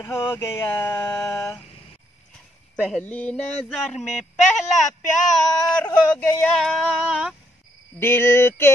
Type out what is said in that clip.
हो गया। पहली नजर में पहला प्यार हो गया। दिल के।